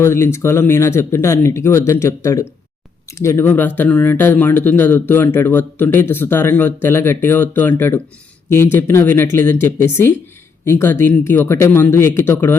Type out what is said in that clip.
వదిలించుకోవాలో మీనా చెప్తుంటే అన్నిటికీ వద్దని చెప్తాడు. జండుబామ్ రాస్తాను అంటే అది మండుతుంది, అది వద్దు అంటాడు. వత్తుంటే ఇంత సుతారంగా వత్తేలా గట్టిగా వద్దు అంటాడు. ఏం చెప్పినా వినట్లేదని చెప్పేసి ఇంకా దీనికి ఒకటే మందు ఎక్కి తొక్కడం.